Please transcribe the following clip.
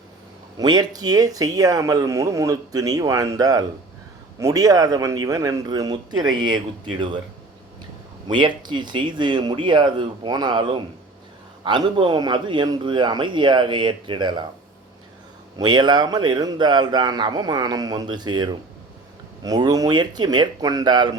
முயற்சியே செய்யாமல் முணுமுணுத்து நீ வாழ்ந்தால் முடியாதவன் இவன் என்று முத்திரையே குத்திடுவர். முயற்சி செய்து முடியாது போனாலும் அனுபவம் அது என்று அமைதியாக ஏற்றிடலாம். முயலாமல் இருந்தால்தான் அவமானம் வந்து சேரும். முழு முயற்சி மேற்கொண்டால்.